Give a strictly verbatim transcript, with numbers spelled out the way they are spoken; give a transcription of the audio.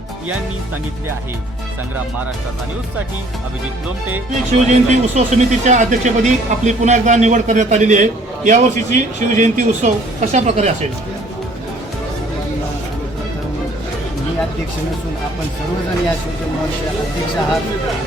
यांनी सांगितले आहे. संग्राम महाराष्ट्राचा न्यूजसाठी अभिजित लोमटे. शिवजयंती उत्सव समितीच्या अध्यक्षपदी आपली पुन्हा एकदा निवड करण्यात आलेली आहे. यावर्षीची शिवजयंती उत्सव कशा प्रकारे असेल? मी अध्यक्ष नसून आपण सर्वजण या शिवजन्मोत्सवाचे अध्यक्ष आहात.